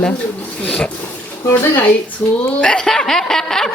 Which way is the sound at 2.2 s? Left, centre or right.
Left.